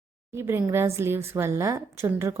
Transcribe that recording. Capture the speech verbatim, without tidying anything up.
ఈ భృంగరాజ్ లీవ్స్ వల్ల చుండ్రు.